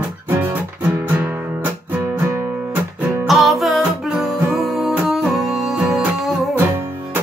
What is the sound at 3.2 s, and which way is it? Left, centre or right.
Music, centre.